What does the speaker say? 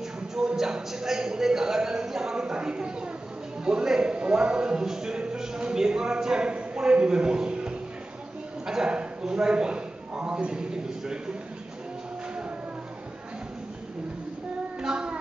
ছুঁচো যাচ্ছে তাই বলে গালাগালি দিয়ে আমাকে তাড়িয়ে দিল। বললে তোমার মতো দুশ্চরিত্রের সঙ্গে বিয়ে করার চেয়ে আমি পুকুরে ডুবে মরব। আচ্ছা তোমরাই বলো, আমাকে দেখে কি দুশ্চরিত্র? না।